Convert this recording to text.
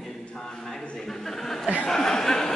In Time magazine.